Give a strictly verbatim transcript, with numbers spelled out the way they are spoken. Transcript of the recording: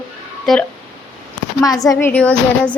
तर माझा व्हिडिओ जरा.